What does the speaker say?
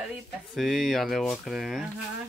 Sí, ya le voy a creer. Ajá.